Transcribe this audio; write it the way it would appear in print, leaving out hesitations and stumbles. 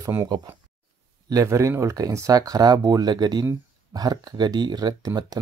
Qabu. Leveriin olka'iinsaa karaa boolla gadiin harka gadii irratti maxxanuu.